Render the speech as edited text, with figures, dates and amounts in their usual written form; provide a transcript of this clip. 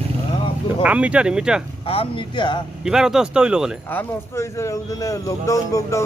আম মিঠা নি, মিঠা? আম মিঠা। ইবার অত সস্তা অইলো কেনে? আম সস্তা অইছে, ওই জন্য লকডাউন বকডাউন।